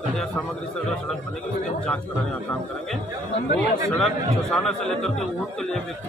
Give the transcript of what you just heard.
घटिया सामग्री से अगर सड़क बनेगी उसकी हम जांच कराने का काम करेंगे। वो सड़क चौसाना से लेकर के ऊन के लिए भी।